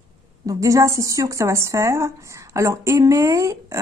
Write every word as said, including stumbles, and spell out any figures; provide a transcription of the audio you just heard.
Donc déjà, c'est sûr que ça va se faire. Alors, aimer...